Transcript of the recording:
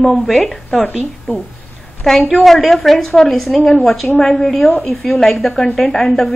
Weight 32. Thank you all dear friends for listening and watching my video. If you like the content and the